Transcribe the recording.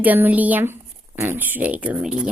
Gömüleyim. Şuraya gömüleyim.